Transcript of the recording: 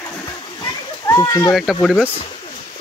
খুব সুন্দর একটা পরিবেশ।